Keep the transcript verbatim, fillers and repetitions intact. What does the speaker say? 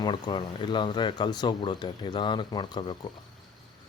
ಮಾಡ್ಕೊಳ್ಳೋಣ, ಇಲ್ಲಾಂದರೆ ಕಲಸೋಗ್ಬಿಡುತ್ತೆ. ನಿಧಾನಕ್ಕೆ ಮಾಡ್ಕೋಬೇಕು.